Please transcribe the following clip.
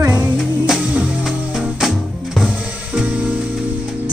Rain.